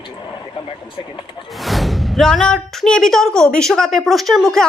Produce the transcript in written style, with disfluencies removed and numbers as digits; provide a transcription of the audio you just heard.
They come back for the second. Run out নিয়ে বিতর্ক, বিশ্বকাপে প্রশ্নের মুখে।